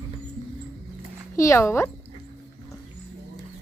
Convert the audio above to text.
เหี่ยวเบิด.